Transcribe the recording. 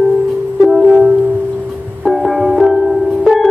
(no speech)